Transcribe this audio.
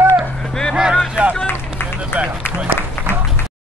All right, good job. Get in the back.